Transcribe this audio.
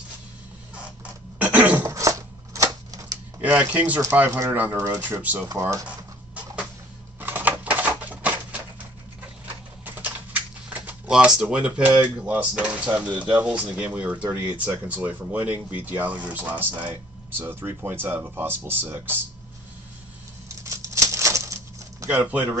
Yeah, Kings are 500 on their road trip so far. Lost to Winnipeg, lost in overtime to the Devils in a game we were 38 seconds away from winning. Beat the Islanders last night. So 3 points out of a possible 6. Got to play the